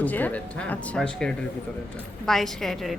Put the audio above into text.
2 carat, হ্যাঁ। আচ্ছা। 22 ক্যারেটের ভিতরে এটা। 22 ক্যারেটের।